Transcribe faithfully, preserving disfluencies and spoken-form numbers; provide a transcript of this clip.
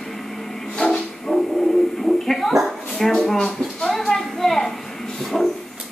Careful. What is like this?